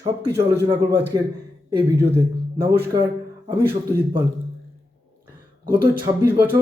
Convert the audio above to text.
সব কিছু আলোচনা করবো আজকের এই ভিডিওতে। নমস্কার, আমি সত্যজিৎ পাল। গত 26 বছর।